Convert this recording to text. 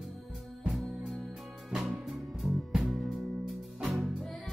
When